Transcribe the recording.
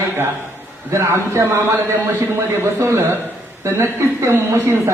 का जर आमच्या मामाला त्या मशीन मध्ये बसवलं तर नक्कीच ते मशीन.